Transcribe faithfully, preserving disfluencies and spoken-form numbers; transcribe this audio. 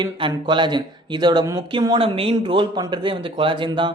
And collagen. இதோட முக்கியமான main role பண்ணுறதே வந்து கொலாஜன் தான்.